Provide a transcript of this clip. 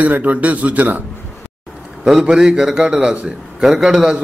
సూచన. తదుపరి కర్కాటక రాశి. కర్కాటక రాశి.